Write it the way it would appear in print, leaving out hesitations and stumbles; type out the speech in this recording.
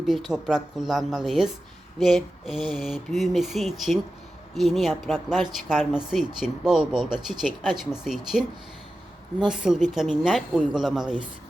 Bir toprak kullanmalıyız ve büyümesi için, yeni yapraklar çıkarması için, bol bol da çiçek açması için nasıl vitaminler uygulamalıyız?